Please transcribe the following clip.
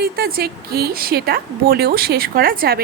যে কী সেটা বলেও শেষ করা যাবে।